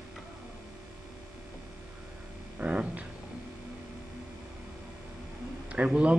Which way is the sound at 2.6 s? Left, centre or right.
Centre.